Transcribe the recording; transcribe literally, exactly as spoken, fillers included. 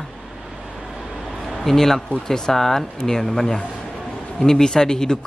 Ini lampu cesan, ini teman-teman ya. Ini bisa dihidupkan.